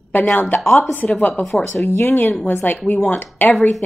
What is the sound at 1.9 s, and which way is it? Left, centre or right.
Speech, left.